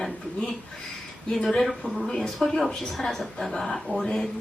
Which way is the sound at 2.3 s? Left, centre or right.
Centre.